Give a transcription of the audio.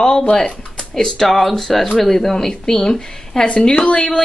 But it's dogs, so that's really the only theme. It has a new labeling.